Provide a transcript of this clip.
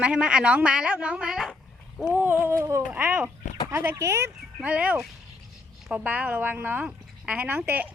มาให้มาอ่ะน้องมาแล้วน้องมาแล้วโอ้ เอาเอาสกิปมาเร็ว เบาๆระวังน้องอ่ะให้น้องเตะ